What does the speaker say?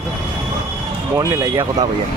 মন নিলাই গিয়া কথা কইয়া।